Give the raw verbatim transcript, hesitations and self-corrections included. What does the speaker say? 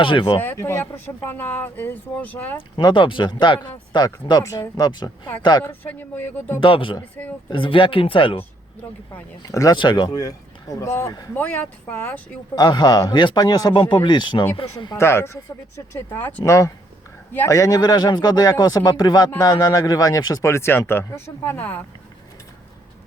Żywo. Dobrze, to ja proszę pana y, złożę. No dobrze, tak, Do pana tak, dobrze, sprawę. dobrze. Tak, Tak. Naruszenie mojego dobra Dobrze. osobistego, które W jakim celu? Drogi panie. Dlaczego? Rejestruję obraz Bo moja twarz i upowszechnianie mojej Aha, jest pani osobą publiczną. twarzy- Nie, proszę pana, Tak. proszę sobie przeczytać. No, a ja nie Jakie prawa, jakie wyrażam zgody jako osoba obowiązki ma- prywatna na nagrywanie przez policjanta. Proszę pana,